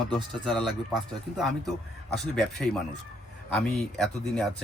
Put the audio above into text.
10টা চারা লাগবে, 5টা, কিন্তু আমি তো আসলে ব্যবসায়ী মানুষ। আমি এতদিনে আছে।